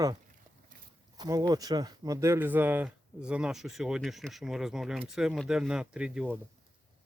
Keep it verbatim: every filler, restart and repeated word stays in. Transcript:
Молодша модель за, за нашу сьогоднішню, що ми розмовляємо, це модель на три діода.